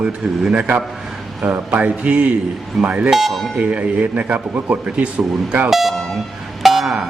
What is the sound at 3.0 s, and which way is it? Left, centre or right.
Speech, centre.